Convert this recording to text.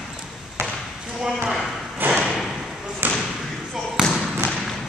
2-1 Ryan. Let's go.